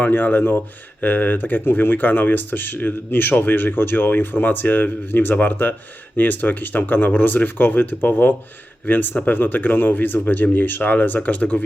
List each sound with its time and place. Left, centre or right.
0.0 s speech: left